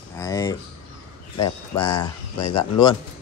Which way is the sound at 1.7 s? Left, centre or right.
Left.